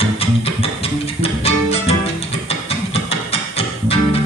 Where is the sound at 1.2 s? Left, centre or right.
Centre.